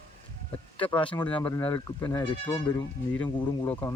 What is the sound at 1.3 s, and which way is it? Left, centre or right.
Speech, centre.